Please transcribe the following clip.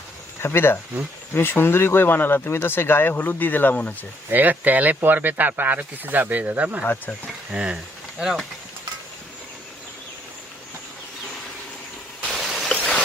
হ্যাপিদা, তুমি সুন্দরী কই বানালা? তুমি তো সে গায়ে হলুদ দিয়ে দিলা মনে হচ্ছে। এবার তেলে পড়বে, তারপর আরো কিছু যাবে দাদা মা। আচ্ছা আচ্ছা। হ্যাঁ।